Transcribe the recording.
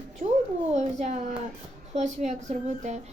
Ютубу, взяла спосіб, як зробити.